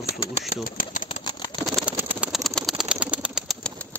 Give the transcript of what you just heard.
Uçtu.